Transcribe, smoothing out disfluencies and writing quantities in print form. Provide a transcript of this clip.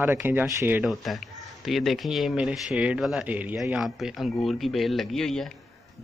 रखें जहाँ शेड होता है। तो ये देखें, ये मेरे शेड वाला एरिया, यहाँ पे अंगूर की बेल लगी हुई है।